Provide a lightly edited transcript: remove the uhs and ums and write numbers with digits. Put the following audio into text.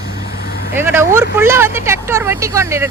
எங்களோட ஊர் புள்ள வந்து டிராக்டர் வெட்டி கொண்டு.